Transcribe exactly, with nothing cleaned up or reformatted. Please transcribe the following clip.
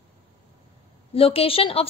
Location of